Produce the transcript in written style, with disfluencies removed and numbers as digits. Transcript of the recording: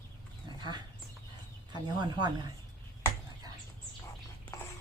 นะคะ ข้าวเหนียวฮ้อนๆ ค่ะ